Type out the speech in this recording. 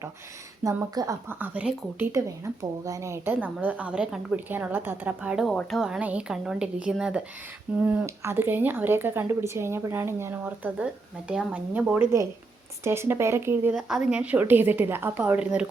നമുക്ക് അപ്പോൾ അവരെ കൂട്ടിയിട്ട് വേണം പോകാനായിട്ട്. നമ്മൾ അവരെ കണ്ടുപിടിക്കാനുള്ള തത്രപ്പാട് ഓട്ടമാണ് ഈ കണ്ടുകൊണ്ടിരിക്കുന്നത്. അത് കഴിഞ്ഞ് അവരെയൊക്കെ കണ്ടുപിടിച്ച് കഴിഞ്ഞപ്പോഴാണ് ഞാൻ ഓർത്തത്, മറ്റേ ആ മഞ്ഞ ബോർഡില്ലേ സ്റ്റേഷന്റെ പേരൊക്കെ എഴുതിയത്, അത് ഞാൻ ഷൂട്ട് ചെയ്തിട്ടില്ല. അപ്പോൾ അവിടെ ഇരുന്നൊരു.